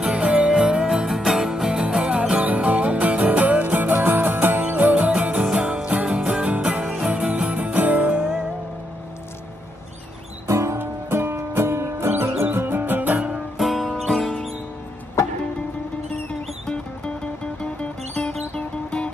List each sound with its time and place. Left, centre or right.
0.0 s music: right
8.2 s music: centre
10.4 s music: right
10.8 s music: right
12.1 s music: right
13.3 s music: centre
16.3 s music: centre
18.5 s music: left